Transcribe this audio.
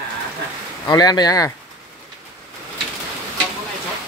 เอาแลนไปยังอ่ะ